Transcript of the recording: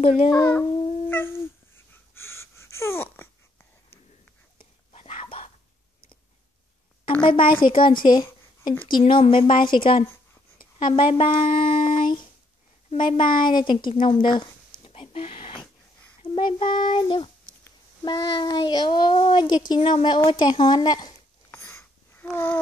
ເບິດເລີຍ. ບໍ່ຫຼັບບໍ່? ອ່ະ ບາຍບາຍເສຍກ່ອນເສ ກິນນົມ ບາຍບາຍເສຍກ່ອນ. ອ່ະ ບາຍບາຍ ບາຍບາຍ ແລ້ວຈັ່ງກິນນົມເດີ. ບາຍບາຍ ບາຍບາຍ ເລັວ ບາຍ. ໂອ້ຍ ຢາກກິນນົມແລ້ວ ໂອ້ ໃຈຮ້ອນແລ້ວ. ໂອ້.